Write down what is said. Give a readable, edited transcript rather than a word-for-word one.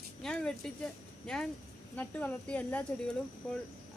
ഞാൻ നട്ടു വളർത്തിയ എല്ലാ ചെടികളും ഇപ്പോൾ.